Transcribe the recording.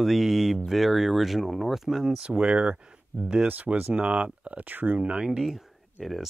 The very original Northmans, where this was not a true 90. It is